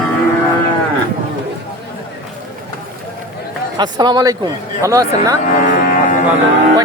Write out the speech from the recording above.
আসসালামু আলাইকুম, ভালো আছেন না? ভালো।